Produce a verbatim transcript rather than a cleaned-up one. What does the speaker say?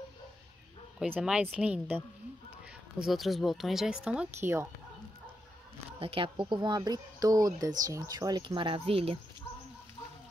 Coisa mais linda. Os outros botões já estão aqui, ó. Daqui a pouco vão abrir todas, gente. Olha que maravilha.